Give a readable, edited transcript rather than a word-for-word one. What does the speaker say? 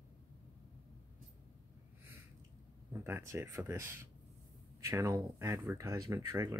And that's it for this channel advertisement trailer.